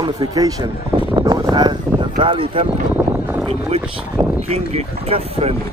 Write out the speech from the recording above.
Mummification known as the Valley Temple, in which King Chephren